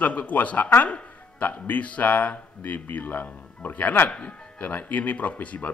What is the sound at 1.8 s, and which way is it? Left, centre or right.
A man's voice, left.